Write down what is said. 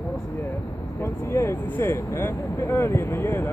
Once a year. Once a year, is this it? Yeah? A bit early in the year though.